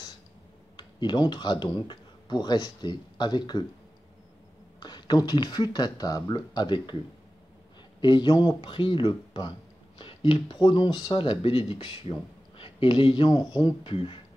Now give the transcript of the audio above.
Il entra donc pour rester avec eux. Quand il fut à table avec eux, ayant pris le pain, il prononça la bénédiction et l'ayant rompu,